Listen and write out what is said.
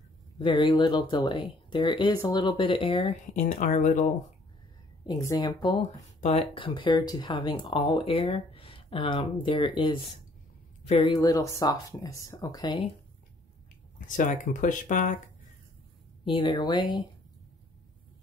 Very little delay. There is a little bit of air in our little example, but compared to having all air, there is very little softness, okay? So I can push back either way.